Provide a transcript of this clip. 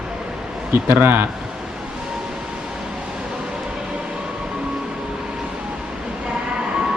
กิตรา